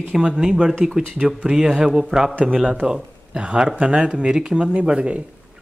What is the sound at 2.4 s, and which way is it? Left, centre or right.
Speech, centre.